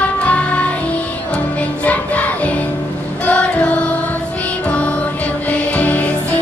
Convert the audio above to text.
Pa i bon menjar calent, torrons, vi bon.